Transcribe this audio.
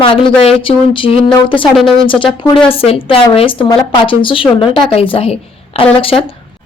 मागील गळ्याची उंची ही 9 ते 9.5 इंचाच्या पुढे असेल त्यावेळेस तुम्हाला 5 इंच शोल्डर टाकायचं आहे. आलं लक्षात?